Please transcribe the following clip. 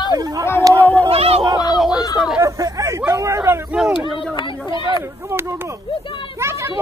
Whoa, whoa, whoa, whoa, whoa, whoa, whoa, whoa. Hey, don't worry about it. Move. Come on, go, go. You got it.